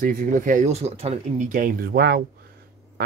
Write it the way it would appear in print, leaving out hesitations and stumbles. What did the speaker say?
So if you look here, you also got a ton of indie games as well.